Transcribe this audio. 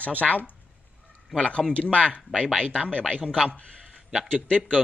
66 hoặc là 093 77 877 00. Gặp trực tiếp Cường.